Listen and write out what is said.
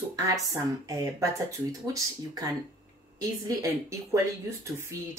To add some butter to it, which you can easily and equally use to feed.